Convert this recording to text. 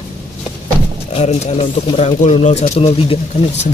Rencana untuk merangkul 0103 akan.